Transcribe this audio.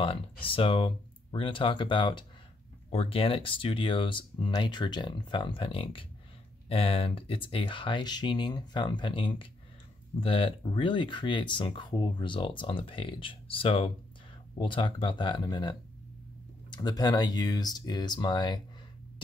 Fun. So we're going to talk about Organic Studios Nitrogen fountain pen ink. And it's a high sheening fountain pen ink that really creates some cool results on the page. So we'll talk about that in a minute. The pen I used is my